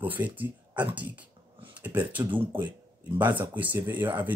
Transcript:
Profeti antichi. E perciò dunque, in base a questi avvenimenti,